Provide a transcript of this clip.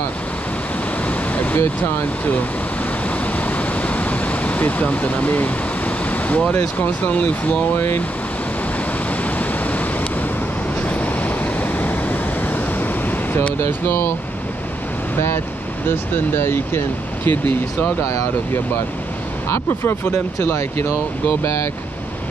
A good time to get something. I mean, water is constantly flowing, so there's no bad distance that you can get the saugeye out of here. But I prefer for them to, like, you know, go back.